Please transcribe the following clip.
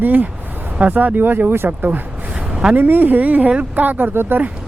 असा दिवस येऊ शकतो. आणि मी हेही हेल्प का करतो तर?